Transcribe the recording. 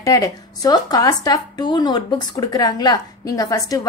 So cost of two notebooks கொடுக்குறாங்களா? நீங்க first.